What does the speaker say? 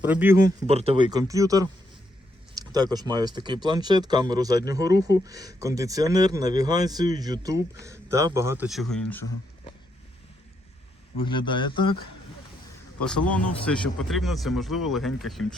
Пробігу, бортовий комп'ютер. Також має ось такий планшет, камеру заднього руху, кондиціонер, навігацію, YouTube та багато чого іншого. Виглядає так. По салону все, що потрібно, це, можливо, легенька хімчистка.